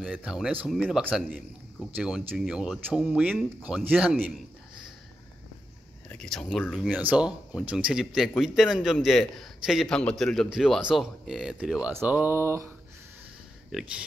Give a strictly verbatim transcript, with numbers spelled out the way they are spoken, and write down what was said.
타운의 손민호 박사님, 국제곤충연구소 총무인 권희상님, 이렇게 정보를 누리면서 곤충 채집도 했고, 이때는 좀 이제 채집한 것들을 좀 들여와서, 예, 들여와서 이렇게.